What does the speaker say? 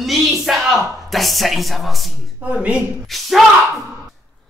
Knee sitter this city's ever seen. Not me. Shut up!